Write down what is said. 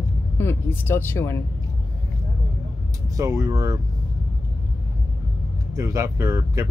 He's still chewing. So it was after Cape.